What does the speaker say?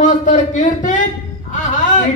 Master Keerthi.